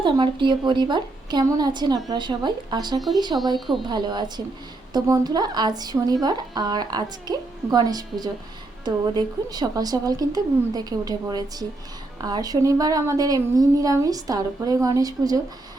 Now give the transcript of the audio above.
আমার প্রিয় পরিবার, কেমন আছেন আপনারা সবাই? আশা করি সবাই খুব ভালো আছেন। তো বন্ধুরা, আজ শনিবার আর আজকে গণেশ পুজো। তো দেখুন, সকাল সকাল কিন্তু ঘুম থেকে উঠে পড়েছি। আর শনিবার আমাদের এমনি নিরামিষ, তার উপরে গণেশ পুজো।